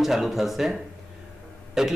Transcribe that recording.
ચાલુ થશે. એટલે.